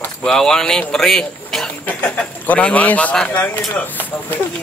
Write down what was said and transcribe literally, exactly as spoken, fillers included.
Pas bawang nih, perih. Kok nangis? Nangis loh.